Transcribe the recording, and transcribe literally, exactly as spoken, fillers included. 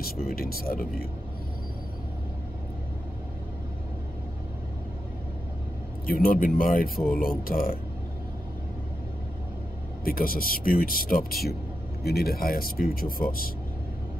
Spirit inside of you. You've not been married for a long time because a spirit stopped you. You need a higher spiritual force.